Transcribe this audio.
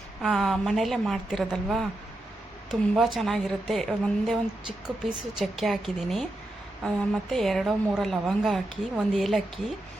ಮನೆಯಲ್ಲೇ ಮಾಡ್ತಿರೋದಲ್ವ, ತುಂಬ ಚೆನ್ನಾಗಿರುತ್ತೆ. ಒಂದೇ ಒಂದು ಚಿಕ್ಕ ಪೀಸು ಚಕ್ಕೆ ಹಾಕಿದ್ದೀನಿ, ಮತ್ತು ಎರಡೋ ಮೂರೋ ಲವಂಗ ಹಾಕಿ, ಒಂದು ಏಲಕ್ಕಿ.